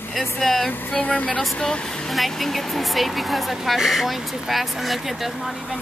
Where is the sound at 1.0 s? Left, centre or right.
Left.